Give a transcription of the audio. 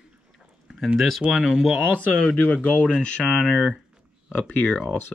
And this one, and we'll also do a golden shiner up here also.